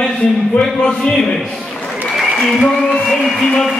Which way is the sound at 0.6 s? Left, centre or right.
Centre.